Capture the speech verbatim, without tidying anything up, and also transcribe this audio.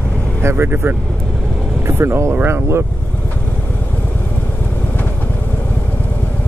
Have a different, different all-around look.